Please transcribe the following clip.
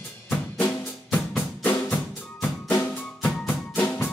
(no speech)